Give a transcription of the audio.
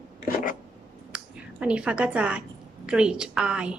วันนี้ฟ้าก็จะกรีด eye.